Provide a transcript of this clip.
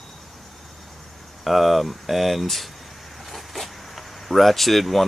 And ratcheted one